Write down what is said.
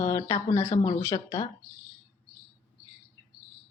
टाकून असं मळू शकता.